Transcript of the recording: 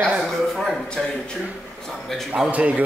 That's a little funny to tell you the truth. Something that you I'm tell you.